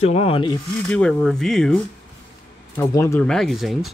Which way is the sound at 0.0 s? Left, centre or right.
Left.